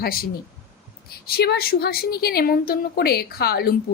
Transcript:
সুহাসিনী। সেবার সুহাসিনীকে নেমন্তন্ন করে খাওয়ালুম।